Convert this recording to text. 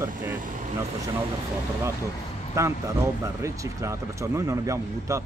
Perché il nostro scenografo ha trovato tanta roba riciclata, perciò noi non abbiamo buttato.